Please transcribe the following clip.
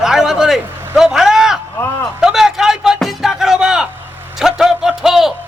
કાંઈ વાંધો નહીં. તો ભાડા, તમે કાંઈ પણ ચિંતા કરો માં, છઠ્ઠો કોઠો.